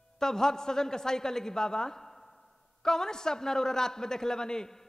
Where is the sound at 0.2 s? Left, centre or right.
Centre.